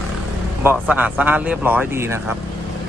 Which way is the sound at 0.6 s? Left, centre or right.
Centre.